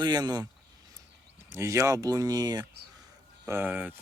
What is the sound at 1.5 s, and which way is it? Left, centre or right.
Speech, right.